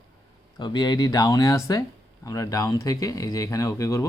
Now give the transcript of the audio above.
তো বিআইডি ডাউনে আছে, আমরা ডাউন থেকে এই যে এখানে ওকে করব।